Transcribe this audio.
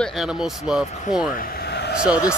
Animals love corn. So this